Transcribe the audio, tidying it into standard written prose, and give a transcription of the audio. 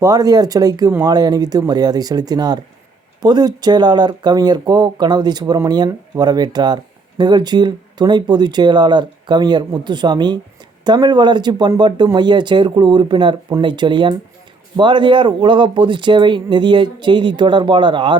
பாரதியார் சிலைக்கு மாலை அணிவித்து மரியாதை செலுத்தினார். பொதுச் செயலாளர் கவிஞர் கோ. கணபதி சுப்பிரமணியன் வரவேற்றார். நிகழ்ச்சியில் துணை பொதுச் செயலாளர் கவிஞர் முத்துசாமி, தமிழ் வளர்ச்சி பண்பாட்டு மைய செயற்குழு உறுப்பினர் புன்னைச்செழியன், பாரதியார் உலக பொதுச் சேவை நிதிய செய்தி தொடர்பாளர் ஆர்.